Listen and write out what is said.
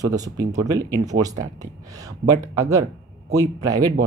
So the Supreme Court will enforce that thing. But अगर कोई private body